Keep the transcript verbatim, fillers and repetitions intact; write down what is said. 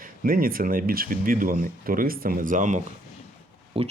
Нині це найбільш відвідуваний туристами замок у.